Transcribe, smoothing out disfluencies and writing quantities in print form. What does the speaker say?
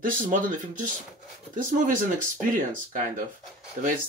This is more than a film. Just this movie is an experience, kind of. The way it's